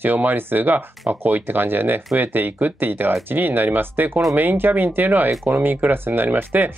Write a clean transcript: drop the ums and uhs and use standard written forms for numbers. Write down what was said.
使用枚数が、こういった感じでね、増えていくっていった形になります。で、このメインキャビンっていうのはエコノミークラスになりまして、